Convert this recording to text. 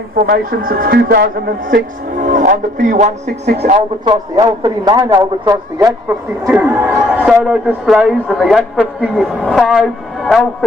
Formation since 2006 on the P-166 Albatros, the L-39 Albatros, the Yak-52 solo displays, and the Yak-55, L.